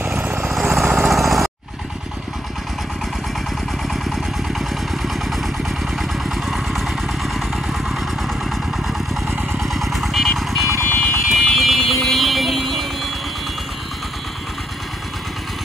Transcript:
(no speech)